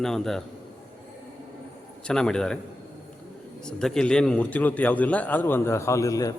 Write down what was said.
ಒಂದು ಚೆನ್ನಾಗಿ ಮಾಡಿದ್ದಾರೆ. ಸದ್ಯಕ್ಕೆ ಇಲ್ಲಿ ಏನು ಮೂರ್ತಿಗಳು ಯಾವುದೂ ಇಲ್ಲ, ಆದರೂ ಒಂದು ಹಾಲ್ ಇಲ್ಲಿ.